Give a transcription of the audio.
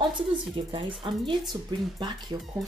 On to this video, guys, I'm here to bring back your